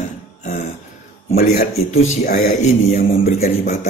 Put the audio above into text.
Nah, melihat itu si ayah ini yang memberikan hibah.